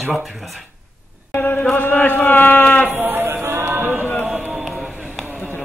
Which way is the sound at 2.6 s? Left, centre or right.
Left.